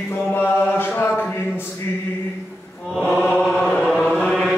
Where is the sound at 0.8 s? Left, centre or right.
Left.